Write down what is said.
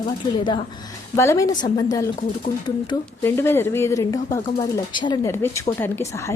అలవాట్లు లేదా బలమైన సంబంధాలను కోరుకుంటుంటూ 2025 రెండవ భాగం వారి లక్ష్యాలను నెరవేర్చుకోవడానికి సహాయం.